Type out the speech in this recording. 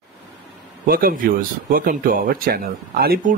Welcome viewers, welcome to our channel. Alipur